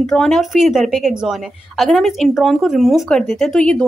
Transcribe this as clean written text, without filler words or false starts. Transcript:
Intron है और फिर इधर पे एक एक्सॉन है। अगर हम इस इंट्रॉन को रिमूव कर देते हैं तो ये